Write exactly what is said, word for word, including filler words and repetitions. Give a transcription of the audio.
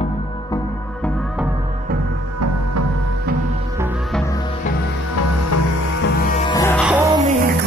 Hold me.